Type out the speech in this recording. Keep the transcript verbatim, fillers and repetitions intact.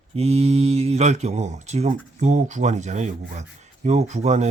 이럴 경우 지금 요 구간이잖아요. 요 구간. 요 구간에.